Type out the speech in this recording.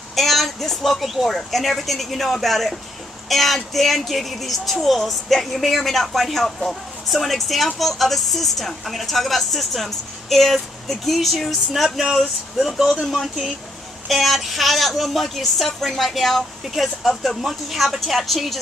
And this local border and everything that you know about it, and then give you these tools that you may or may not find helpful. So an example of a system, I'm going to talk about systems, is the Guizhou snub-nosed little golden monkey, and how that little monkey is suffering right now because of the monkey habitat changes.